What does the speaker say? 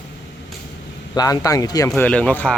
ร้านตั้งอยู่ที่อำเภอเลิงนกทา